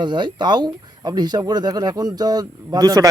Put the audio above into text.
যায়, তাও আপনি হিসাব করে দেখেন এখন যা 200।